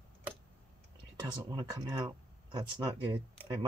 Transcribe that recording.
It doesn't want to come out. That's not good.